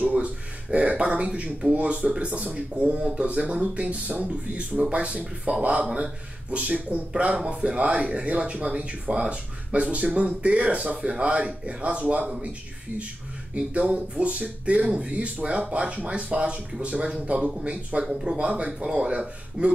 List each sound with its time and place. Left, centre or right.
0.0 s speech: right
13.6 s speech: right